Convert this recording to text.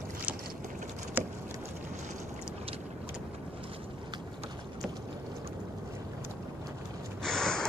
(no speech)